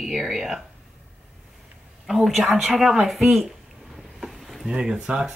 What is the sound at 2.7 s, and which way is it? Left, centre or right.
Speech, centre.